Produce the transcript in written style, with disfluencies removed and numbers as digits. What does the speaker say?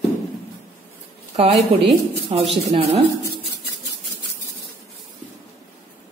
കായപ്പൊടി ആവശ്യത്തിനാണ്.